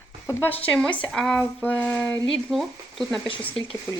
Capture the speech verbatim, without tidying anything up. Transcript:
По два з чимось, а в Лідлу, тут напишу, скільки по.